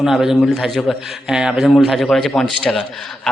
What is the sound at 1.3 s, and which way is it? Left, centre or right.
Speech, centre.